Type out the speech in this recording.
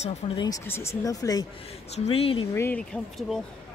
One of these because it's lovely. It's really, really comfortable.